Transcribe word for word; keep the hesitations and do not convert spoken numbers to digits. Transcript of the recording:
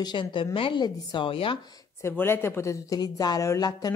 duecento millilitri di soia. Se volete potete utilizzare un latte.